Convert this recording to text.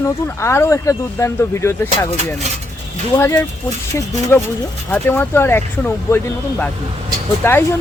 নতুন আরও একটা দুর্দান্ত ভিডিওতে স্বাগত জানাই। 2025-এর দুর্গা পুজো হাতে মাত্র আর 190 দিন মতন বাকি, তো তাই জন্য।